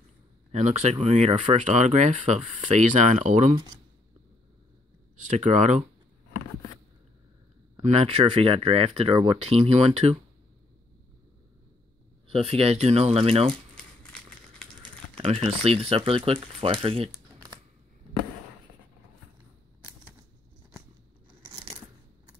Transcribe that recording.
And it looks like we're going to get our first autograph of Faizon Odom. Sticker auto. I'm not sure if he got drafted or what team he went to. So if you guys do know, let me know. I'm just going to sleeve this up really quick before I forget.